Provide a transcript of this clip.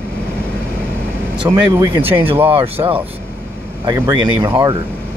So maybe we can change the law ourselves. I can bring it even harder.